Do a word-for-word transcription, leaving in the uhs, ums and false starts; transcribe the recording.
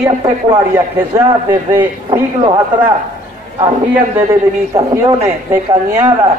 Pecuarias que ya desde siglos atrás hacían de delimitaciones de cañadas.